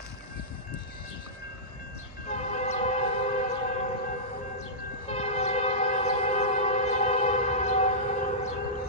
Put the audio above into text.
(no speech)